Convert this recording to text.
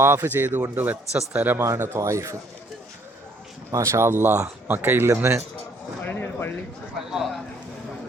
തവാഫ് ചെയ്തുകൊണ്ട് വെച്ച സ്ഥലമാണ് ത്വായിഫ്. മാഷാ അല്ലാഹ്, മക്കയിൽ നിന്ന്.